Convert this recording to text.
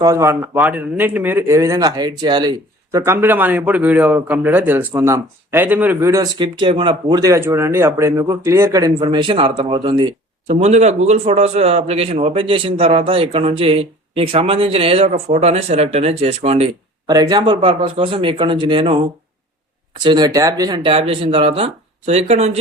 కావచ్చు, వాటి అన్నింటిని మీరు ఏ విధంగా హైడ్ చేయాలి, సో కంప్లీట్ మనం ఇప్పుడు వీడియో కంప్లీట్గా తెలుసుకుందాం. అయితే మీరు వీడియో స్కిప్ చేయకుండా పూర్తిగా చూడండి, అప్పుడే మీకు clear cut information అర్థమవుతుంది. సో ముందుగా Google photos application open చేసిన తర్వాత ఇక్కడ నుంచి మీకు సంబంధించిన ఏదో ఒక ఫోటోని సెలెక్ట్ అనేది చేసుకోండి. For example purpose కోసం ఇక్కడ నుంచి నేను సో ట్యాప్ చేసిన తర్వాత సో ఇక్కడ నుంచి.